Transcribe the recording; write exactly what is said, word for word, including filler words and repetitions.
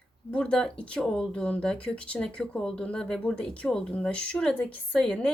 Burada iki olduğunda, kök içine kök olduğunda ve burada iki olduğunda şuradaki sayı ne?